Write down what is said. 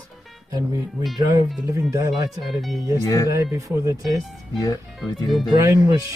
And we drove the living daylights out of you yesterday before the test. Yeah, your brain was